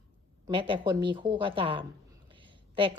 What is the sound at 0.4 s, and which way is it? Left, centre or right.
Speech, centre.